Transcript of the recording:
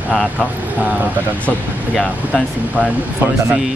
Ya, hutan simpan forestry.